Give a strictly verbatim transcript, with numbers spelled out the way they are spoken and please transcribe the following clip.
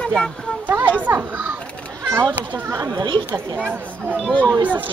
Ja, da ist er. Schaut euch das mal an. Wer riecht das jetzt? Wo ist das?